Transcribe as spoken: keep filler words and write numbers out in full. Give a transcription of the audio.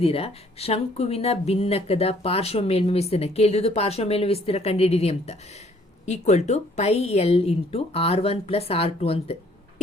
ಶಂಕುವಿನ ಭಿನ್ನಕದ ಪಾರ್ಶ್ವ ಮೇಲ್ಮೈ ವಿಸ್ತೀರ್ಣ ಕೇಳಿರೋದು ಪಾರ್ಶ್ವ ಮೇಲ್ಮೈ ವಿಸ್ತೀರ್ಣ ಕಂಡುಹಿಡೀರಿ ಅಂತ equal to pi L into R one plus R two ಅಂತ.